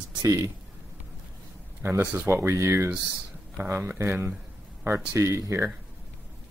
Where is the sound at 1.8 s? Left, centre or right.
Right.